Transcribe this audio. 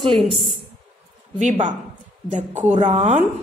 Muslims. Vibha, the Quran.